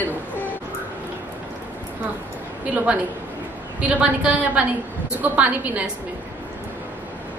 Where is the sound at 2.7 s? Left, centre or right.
Right.